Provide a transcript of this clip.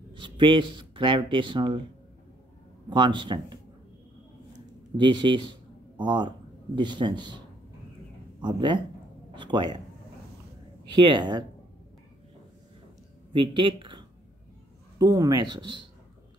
Space gravitational constant. This is r, distance of the square. Here we take two masses.